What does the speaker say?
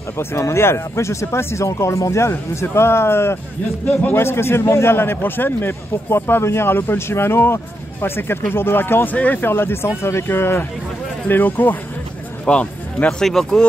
Al próximo mundial. Après, je sais pas s'ils ont encore le mondial. Je sais pas où est-ce que c'est le mondial l'année prochaine, mais pourquoi pas venir à l'Open Shimano, passer quelques jours de vacances et faire de la descente avec les locaux. Bon, merci beaucoup.